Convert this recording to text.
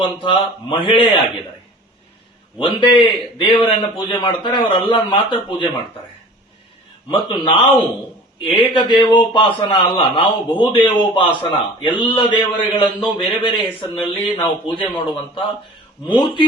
ಮಹಿಳೆಯಾಗಿದ್ದಾರೆ. ಒಂದೇ ದೇವರನ್ನು ಪೂಜೆ ಮಾಡ್ತಾರೆ, ಅವರೆಲ್ಲ ಮಾತ್ರ ಪೂಜೆ ಮಾಡ್ತಾರೆ. ಮತ್ತು ನಾವು ಏಕದೇವೋಪಾಸನ ಅಲ್ಲ, ನಾವು ಬಹುದೇವೋಪಾಸನ. ಎಲ್ಲ ದೇವರುಗಳನ್ನು ಬೇರೆ ಬೇರೆ ಹೆಸರಿನಲ್ಲಿ ನಾವು ಪೂಜೆ ಮಾಡುವಂತ ಮೂರ್ತಿ.